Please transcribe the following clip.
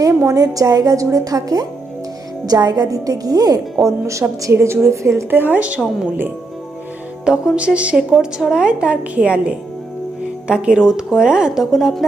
মনের জায়গা জুড়ে থাকে, জায়গা দিতে গিয়ে অন্য সব ঝেড়ে ঝুড়ে ফেলতে হয় সমূলে। তখন সে শেকড় ছড়ায় তার খেয়ালে, তাকে রোধ করা তখন আপনার।